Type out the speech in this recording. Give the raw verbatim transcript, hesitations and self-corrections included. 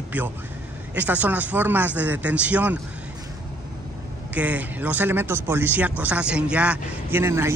Estas son las formas de detención que los elementos policíacos hacen ya. Tienen ahí.